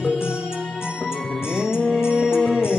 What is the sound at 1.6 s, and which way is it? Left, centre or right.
Music, centre.